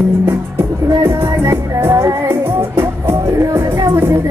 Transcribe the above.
You know I got what you.